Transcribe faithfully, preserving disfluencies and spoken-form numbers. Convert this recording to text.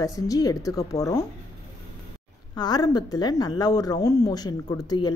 பிசைஞ்சு எடுத்துக்க போகிறோம். ஆரம்பத்தில் நல்லா ஒரு ரவுண்ட் மோஷன் கொடுத்து.